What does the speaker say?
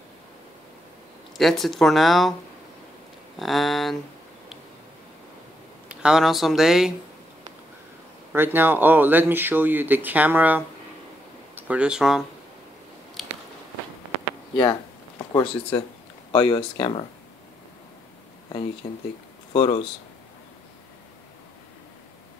That's it for now, and have an awesome day. Right now, oh, let me show you the camera for this ROM. Yeah, of course it's a iOS camera, and you can take photos.